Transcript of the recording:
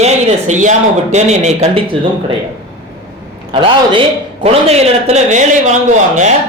ஏன் இதை செய்யாம விட்டேன்னு என்னை கண்டித்ததும் கிடையாது. அதாவது குழந்தைகளிடத்துல வேலை வாங்குவாங்க.